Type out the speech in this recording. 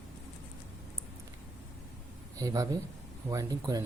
এইভাবে ওয়াইন্ডিং করে।